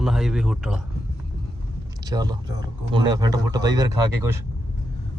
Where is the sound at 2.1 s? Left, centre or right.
Centre.